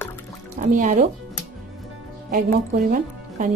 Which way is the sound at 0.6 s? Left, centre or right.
Right.